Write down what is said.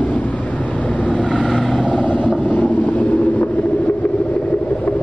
(no speech)